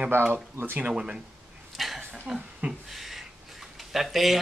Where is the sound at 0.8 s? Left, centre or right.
Centre.